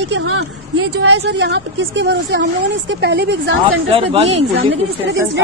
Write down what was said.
कि हाँ ये जो है सर यहाँ पर किसके भरोसे, हम लोगों ने इसके पहले भी एग्जाम सेंटर्स पे दिए एग्जाम, लेकिन इस तरह के।